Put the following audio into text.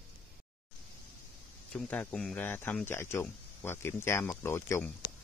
Chúng ta cùng ra thăm trại trùng và kiểm tra mật độ trùng.